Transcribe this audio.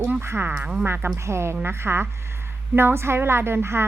อุ้มผางมากำแพงนะคะ น้องใช้เวลาเดินทาง